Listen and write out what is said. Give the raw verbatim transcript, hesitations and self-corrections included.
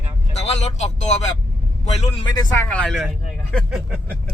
แต่ว่ารถออกตัวแบบวัยรุ่นไม่ได้สร้างอะไรเลย ใช่ครับ